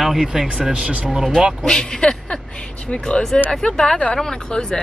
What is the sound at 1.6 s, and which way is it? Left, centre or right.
Speech, left.